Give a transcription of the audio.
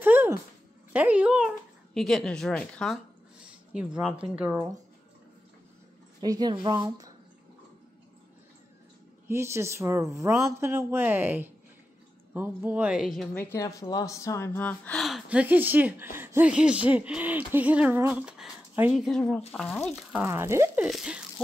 Pooh, there you are. You getting a drink, huh? You romping girl. Are you gonna romp? You just were romping away. Oh boy, you're making up for lost time, huh? Look at you. Look at you. You're gonna romp. Are you gonna romp? I got it.